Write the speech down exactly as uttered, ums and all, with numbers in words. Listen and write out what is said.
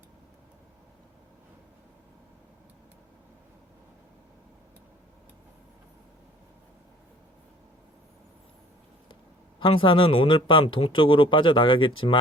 황사는 오늘 밤 동쪽으로 빠져나가겠지만.